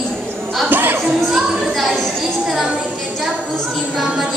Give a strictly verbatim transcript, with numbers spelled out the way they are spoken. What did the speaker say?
आपने ईसा मसीह की पैदाइश इस तरह हुई कि जब उसकी माँ।